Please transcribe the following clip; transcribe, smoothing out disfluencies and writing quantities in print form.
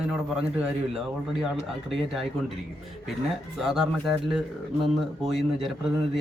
അതിനോട് പറഞ്ഞിട്ട് കാര്യമില്ല. Already create ആയിക്കൊണ്ടിരിക്കും. പിന്നെ സാധാരണക്കാരിൽ നിന്ന് പോയി ജനപ്രതിനിധി.